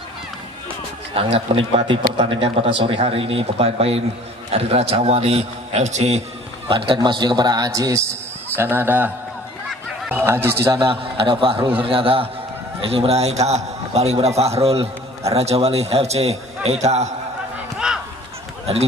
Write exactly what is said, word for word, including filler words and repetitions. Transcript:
Sangat menikmati pertandingan pada sore hari ini pemain-pemain dari Rajawali F C. Bankan masuknya kepada Aziz. Sana ada Aziz, di sana ada Fahrul ternyata. Ini kepada Eka, balik kepada Fahrul, Rajawali F C, Eka. Dan ini